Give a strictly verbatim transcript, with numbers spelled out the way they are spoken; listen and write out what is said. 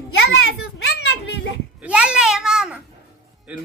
يلا يا سوس منك لله. يلا يا ماما.